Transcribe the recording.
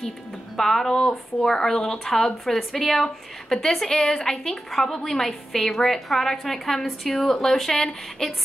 Keep the bottle for, or the little tub for this video. But this is, I think, probably my favorite product when it comes to lotion. It